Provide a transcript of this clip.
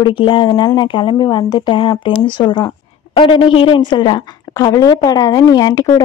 பிடிக்கல, அதனால நான் கிளம்பி வந்துட்டேன் அப்படின்னு சொல்கிறான். உடனே ஹீரோயின் சொல்கிறா, கவலையே படாத, நீ ஆன்ட்டி கூட.